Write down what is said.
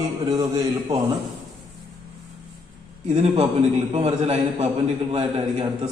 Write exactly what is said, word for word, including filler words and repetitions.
ഒരു ഇതൊക്കെ എളുപ്പമാണ്. ഇതിന് പെർപെൻഡിക്കുലർ, ഇപ്പം വരച്ച ലൈന് പെർപെൻഡിക്കുലർ ആയിട്ടായിരിക്കും അടുത്ത.